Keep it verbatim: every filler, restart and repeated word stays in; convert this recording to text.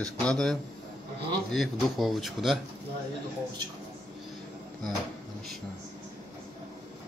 Складываем. Угу. И в духовочку, да? Да, и в духовочку. Так, хорошо.